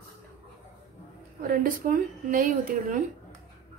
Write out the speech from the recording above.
ஒரு 2 ஸ்பூன் நெய் ஊற்றிக்கிடணும்.